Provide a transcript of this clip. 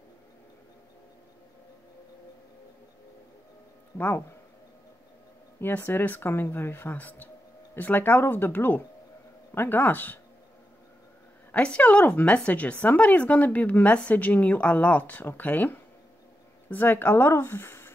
Wow. Yes, it is coming very fast. It's like out of the blue. My gosh. I see a lot of messages. Somebody is going to be messaging you a lot, okay? It's like a lot of